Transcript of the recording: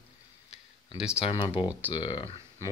And this time I bought more.